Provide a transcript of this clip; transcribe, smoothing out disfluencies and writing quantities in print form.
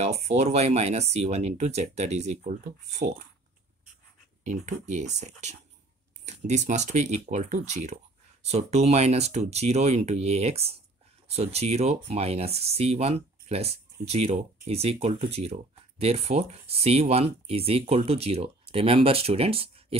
Of 4y minus c1 into z, that is equal to 4 into az. This must be equal to 0. So 2 minus 2, 0 into ax. So 0 minus c1 plus 0 is equal to 0. Therefore, c1 is equal to 0. Remember students, if